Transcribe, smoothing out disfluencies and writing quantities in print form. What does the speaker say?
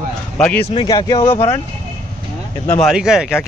बाकी इसमें क्या क्या होगा फरहान? इतना भारी का है क्या?